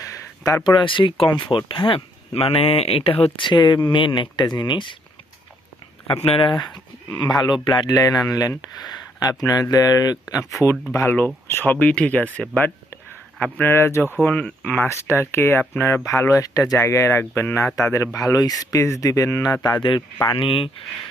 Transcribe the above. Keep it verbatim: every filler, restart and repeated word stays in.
তারপর আসি কমফোর্ট। হ্যাঁ, মানে এটা হচ্ছে মেন একটা জিনিস। আপনারা ভালো ব্লাড লাইন আনলেন, আপনাদের ফুড ভালো, সবই ঠিক আছে, বাট আপনারা যখন মাছটাকে আপনারা ভালো একটা জায়গায় রাখবেন না, তাদের ভালো স্পেস দিবেন না, তাদের পানি।